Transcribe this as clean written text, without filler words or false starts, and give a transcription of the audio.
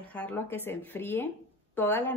Dejarlo a que se enfríe. Toda la